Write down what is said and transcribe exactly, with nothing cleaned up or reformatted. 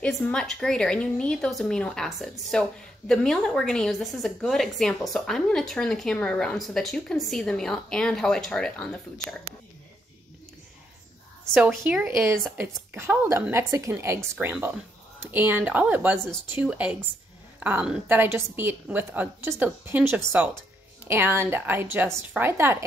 is much greater, and you need those amino acids. So the meal that we're gonna use, this is a good example. So I'm gonna turn the camera around so that you can see the meal and how I chart it on the food chart. So here is, it's called a Mexican egg scramble. And all it was is two eggs, um, that I just beat with a, just a pinch of salt. And I just fried that